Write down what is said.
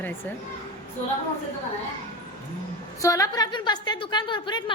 करायचं. सोलापूर असेल का नाही? सोलापुरात पण बसते, दुकान भरपूर आहेत.